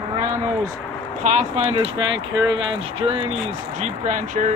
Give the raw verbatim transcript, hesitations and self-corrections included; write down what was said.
Muranos, Pathfinders, Grand Caravans, Journeys, Jeep Grand Cherokee.